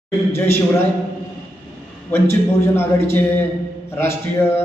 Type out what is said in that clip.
जय शिवराय. वंचित बहुजन आघाडीचे राष्ट्रीय.